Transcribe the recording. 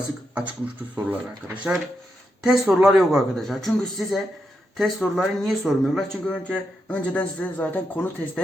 Açık uçlu sorular arkadaşlar. Test soruları yok arkadaşlar. Çünkü size test soruları niye sormuyorlar? Çünkü önceden size zaten konu testleri.